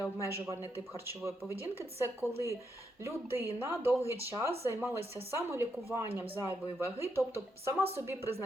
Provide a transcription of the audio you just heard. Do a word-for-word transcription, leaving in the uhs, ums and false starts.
Обмежувальний тип харчової поведінки — це коли людина довгий час займалася самолікуванням зайвої ваги, тобто сама собі призначала.